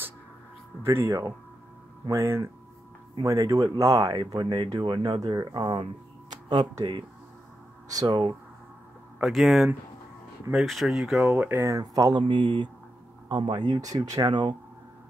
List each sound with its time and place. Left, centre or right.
0.8 s speech: right
4.4 s speech: right
5.2 s speech: right
9.2 s speech: centre
11.2 s speech: right
11.8 s speech: right
12.2 s speech: right
14.3 s speech: right